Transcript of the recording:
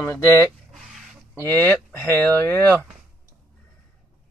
On the deck. Yep, hell yeah.